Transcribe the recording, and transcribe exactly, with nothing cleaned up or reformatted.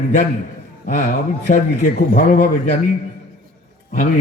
জানি, হ্যাঁ, অমিত শাহজিকে খুব ভালোভাবে জানি আমি।